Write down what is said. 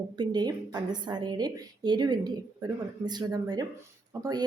ഉപ്പിന്റെയും പഞ്ചസാരയുടെയും എരിവിന്റെയും ഒരു മിശ്രിതം വരും. അപ്പോൾ ഈ